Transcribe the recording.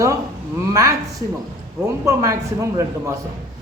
Maximum, ரொம்ப maximum 2 மாதம்.